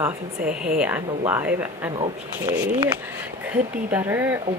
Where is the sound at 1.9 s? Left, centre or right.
Centre.